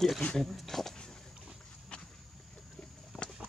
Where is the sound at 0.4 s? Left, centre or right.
Centre.